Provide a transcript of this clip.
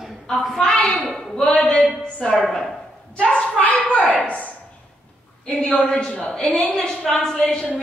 A five-worded sermon. Just 5 words in the original. In English translation,